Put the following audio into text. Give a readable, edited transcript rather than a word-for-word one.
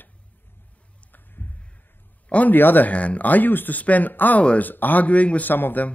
On the other hand, I used to spend hours arguing with some of them.